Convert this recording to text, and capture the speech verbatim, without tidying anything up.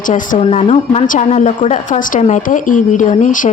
చేస్తూ ఉన్నాను. మన ఛానల్లో కూడా ఫస్ట్ టైం అయితే ఈ వీడియోని షేర్.